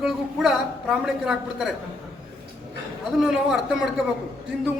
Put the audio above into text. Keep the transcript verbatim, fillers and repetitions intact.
ಕೂಡ ಪ್ರಾಮಾಣಿಕರಾಗ್ಬಿಡ್ತಾರೆ. ಅದನ್ನು ನಾವು ಅರ್ಥ ಮಾಡ್ಕೋಬೇಕು. ತಿಂದು.